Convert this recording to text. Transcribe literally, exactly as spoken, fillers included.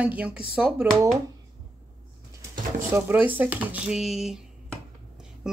Franguinho que sobrou. Sobrou isso aqui de...